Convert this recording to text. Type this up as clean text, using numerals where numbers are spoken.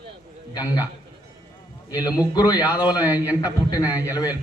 గంగ. వీళ్ళు ముగ్గురు యాదవుల ఎంట పుట్టిన ఇలవేలు.